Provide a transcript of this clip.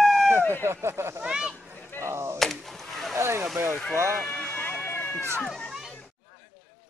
Oh, that ain't a belly flop.